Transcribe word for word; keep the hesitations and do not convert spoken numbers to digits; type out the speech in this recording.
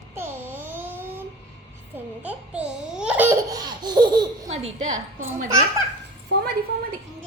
തേൻ എന്റെ തേൻ. മതിട്ടാ, ഫോൺ മതി, ഫോൺ മതി, ഫോൺ മതി.